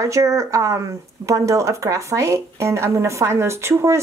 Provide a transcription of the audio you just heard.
Larger bundle of graphite, and I'm going to find those two